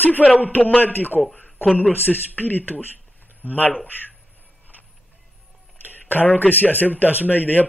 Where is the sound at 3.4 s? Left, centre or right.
Right.